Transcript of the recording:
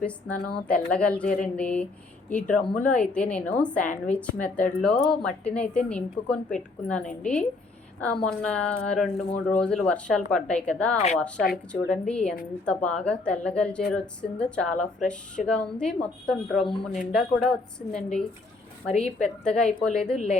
చూపిస్తున్నాను తెల్లగల్జేరండి. ఈ డ్రమ్ములో అయితే నేను శాండ్విచ్ మెథడ్లో మట్టిని అయితే నింపుకొని పెట్టుకున్నానండి. మొన్న 2-3 రోజులు వర్షాలు పడ్డాయి కదా, ఆ వర్షాలకి చూడండి ఎంత బాగా తెల్లగల్జేరు వచ్చిందో, చాలా ఫ్రెష్గా ఉంది. మొత్తం డ్రమ్ము నిండా కూడా వచ్చిందండి. మరీ పెద్దగా అయిపోలేదు.